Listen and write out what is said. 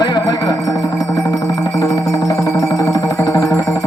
पलीकडं, पलीकडं.